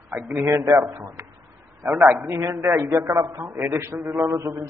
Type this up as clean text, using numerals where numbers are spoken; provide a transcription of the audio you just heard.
అగ్ని అంటే అర్థం అది. ఏమంటే అగ్ని అంటే ఇది ఎక్కడ అర్థం? ఏ డిక్షనరీలోనూ చూపించ.